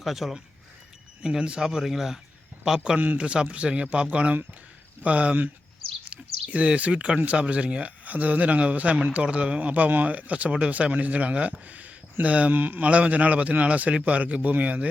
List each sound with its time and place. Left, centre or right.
0.0 s speech: centre; by 14.8 s right